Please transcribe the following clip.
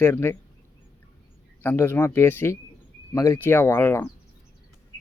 சேர்ந்து சந்தோஷமாக பேசி மகிழ்ச்சியாக வாழலாம்.